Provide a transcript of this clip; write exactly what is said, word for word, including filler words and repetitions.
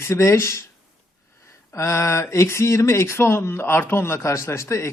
beş, eksi yirmi eksi on artı on ile karşılaştı.